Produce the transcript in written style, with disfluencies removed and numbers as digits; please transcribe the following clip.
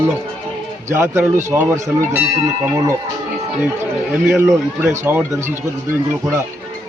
జాతరలు స్వామివారి సన్నిధి జరుగుతున్న క్రమంలో ఈ ఎన్నికల్లో ఇప్పుడే స్వామివారి దర్శించుకుని రుద్రంగిలో కూడా.